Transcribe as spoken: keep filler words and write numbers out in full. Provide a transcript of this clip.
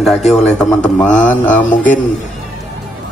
Oleh teman-teman, uh, mungkin.